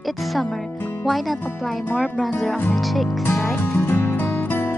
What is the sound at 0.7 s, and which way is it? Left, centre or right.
Music, left.